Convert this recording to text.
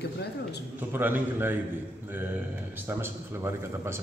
Και ο Πρόεδρος. Το προανήγγειλα ήδη. Στα μέσα του Φλεβάρη κατά πάσα.